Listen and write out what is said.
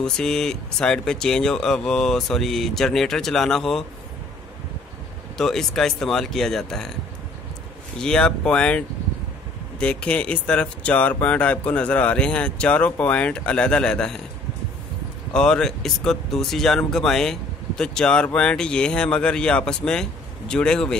दूसरी साइड पे जनरेटर चलाना हो तो इसका इस्तेमाल किया जाता है। ये आप पॉइंट देखें, इस तरफ 4 पॉइंट आपको नज़र आ रहे हैं, चारों पॉइंट अलहदा अलहदा हैं और इसको दूसरी जानिब घुमाएँ तो 4 पॉइंट ये हैं, मगर ये आपस में जुड़े हुए।